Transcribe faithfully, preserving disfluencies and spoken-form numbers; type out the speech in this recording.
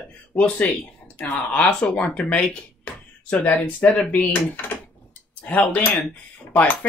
We'll see. Now, I also want to make so that instead of being held in by a